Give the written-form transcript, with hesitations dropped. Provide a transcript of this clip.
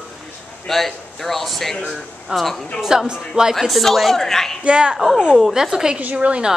But they're all sick or something. Something. Life gets in the way. Tonight. Yeah. Oh, that's okay because you're really not.